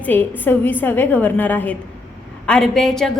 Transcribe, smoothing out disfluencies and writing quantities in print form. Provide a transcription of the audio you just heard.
चे 26वे गव्हर्नर आहेत. RBIच्या.